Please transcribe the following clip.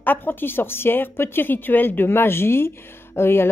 Apprentie sorcière, petit rituel de magie. Et alors.